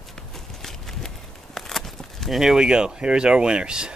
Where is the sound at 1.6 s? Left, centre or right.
Centre.